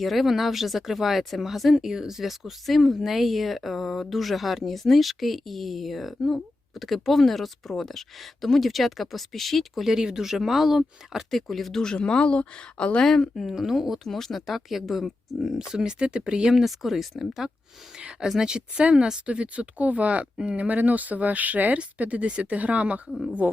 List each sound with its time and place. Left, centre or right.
0.0 s speech: centre
1.7 s speech: centre
9.8 s speech: centre
11.3 s speech: centre
11.8 s speech: centre
13.3 s speech: centre
13.6 s speech: centre
14.4 s speech: centre
15.5 s speech: centre
16.5 s speech: centre
18.3 s speech: centre
19.2 s speech: right
20.7 s speech: right
23.4 s speech: right